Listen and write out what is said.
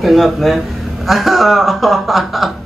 Up, man.